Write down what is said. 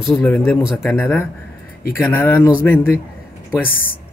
Nosotros le vendemos a Canadá y Canadá nos vende, pues.